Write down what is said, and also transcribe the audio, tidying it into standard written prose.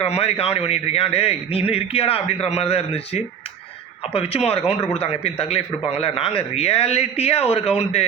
மாதிரி காமெடி பண்ணிட்டு இருக்கேன். டேய் நீ இன்னும் இருக்கியாடா அப்படின்ற மாதிரி தான் இருந்துச்சு. அப்போ விச்சுமா ஒரு கவுண்டர் கொடுத்தாங்க. எப்பயும் தக் லைஃப் கொடுப்பாங்கல்ல, நாங்கள் ரியாலிட்டியாக ஒரு கவுண்ட்டு.